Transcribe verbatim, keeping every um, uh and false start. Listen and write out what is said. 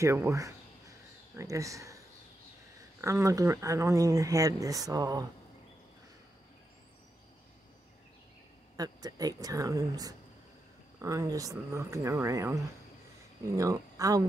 Here, I guess I'm looking, I don't even have this all up to eight times. I'm just looking around. You know, I